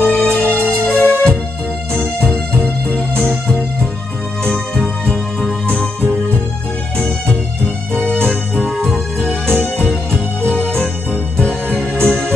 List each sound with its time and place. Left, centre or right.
0.0 s music: left
2.3 s music: centre
4.5 s music: centre
7.9 s music: centre
8.6 s music: centre
10.5 s music: left